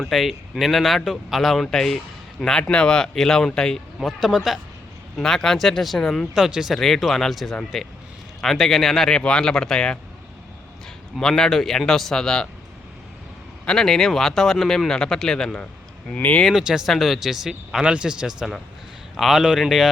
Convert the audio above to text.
ఉంటాయి, నిన్న నాటు అలా ఉంటాయి, నాటినావా ఇలా ఉంటాయి. మొత్తం అంతా నా కాన్సన్ట్రేషన్ అంతా వచ్చేసి రేటు అనాలిసిస్ అంతే. అంతేగాని అన్న రేపు వానలు పడతాయా, మొన్నాడు ఎండ వస్తుందా అన్న, నేనేం వాతావరణం ఏం నడపట్లేదన్న. నేను చేస్తాండేది వచ్చేసి అనాలిసిస్ చేస్తాను. All over India.